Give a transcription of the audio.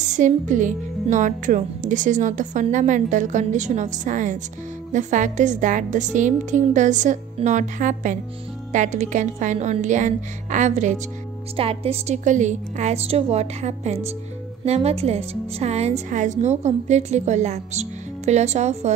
Simply not true. This is not the fundamental condition of science. The fact is that the same thing does not happen, that we can find only an average statistically as to what happens. Nevertheless, science has not completely collapsed. Philosophers